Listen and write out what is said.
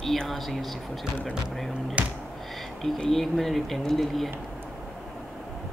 यहाँ से ये 0 0 करना पड़ेगा मुझे, ठीक है। ये एक मैंने रेक्टेंगल ले लिया है।